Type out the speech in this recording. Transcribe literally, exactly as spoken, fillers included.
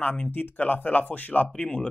A amintit că la fel a fost și la primul.